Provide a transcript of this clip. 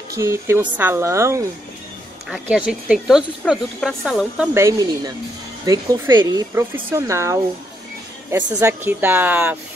Que tem um salão. Aqui a gente tem todos os produtos para salão também, menina. Vem conferir, profissional. Essas aqui da